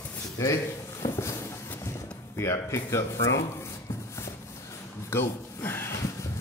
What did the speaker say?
Today, we got pick up from GOAT.